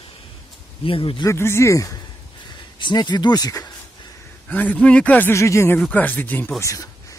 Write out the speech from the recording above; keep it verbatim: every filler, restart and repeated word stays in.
Я говорю, для друзей снять видосик. Она говорит, ну не каждый же день. Я говорю, каждый день просит.